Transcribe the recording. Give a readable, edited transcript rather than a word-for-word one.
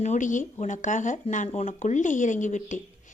நொடியே உனக்காக நான் உனக்குள்ளே இறங்கிவிட்டேன்.